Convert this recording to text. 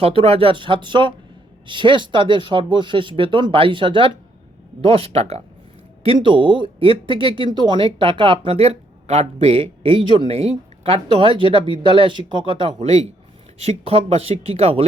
17,700, শেষ তাদের সর্বশেষ বেতন 22,010 টাকা। কিন্তু এর থেকে কিন্তু অনেক টাকা আপনাদের কাটবে, এই জন্যেই কাটতে হয় যেটা বিদ্যালয়ে শিক্ষকতা হলেই, শিক্ষক বা শিক্ষিকা হলে।